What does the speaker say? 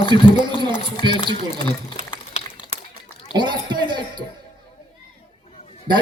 হাসি ফোটানোর জন্য আমি ছুটে এসেছি কলকাতা থেকে। আমার একটাই দায়িত্ব।